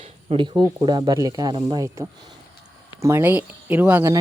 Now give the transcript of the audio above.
ನೋಡಿ, ಹೂ ಕೂಡ ಬರಲಿಕ್ಕೆ ಆರಂಭ ಆಯಿತು. ಮಳೆ ಇರುವಾಗ.